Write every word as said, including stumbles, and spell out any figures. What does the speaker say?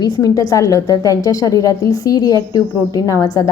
वीस मिनिटं चाललं तर त्यांच्या शरीरातील C reactive protein नावाचा.